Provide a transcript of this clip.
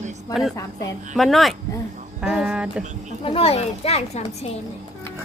วันละ 300,000 มันน้อย เออ ปาด มันหน่อยจ้าง300,000